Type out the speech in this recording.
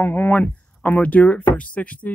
Longhorn. I'm going to do it for 60.